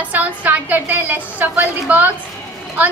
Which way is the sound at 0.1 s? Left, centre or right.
Centre.